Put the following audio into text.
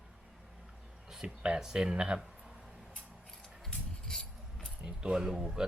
18 เซนนะครับ นี่ตัวรูก็